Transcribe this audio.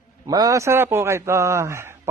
Masarap po kahit.